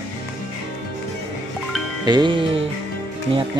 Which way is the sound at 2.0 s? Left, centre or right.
Centre.